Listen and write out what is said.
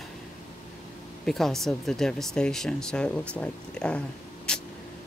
because of the devastation. So it looks like